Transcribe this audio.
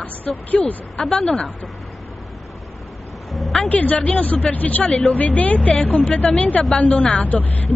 Chiuso, abbandonato. Anche il giardino superficiale, lo vedete, è completamente abbandonato.